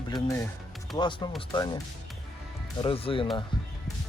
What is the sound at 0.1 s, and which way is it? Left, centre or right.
Speech, centre.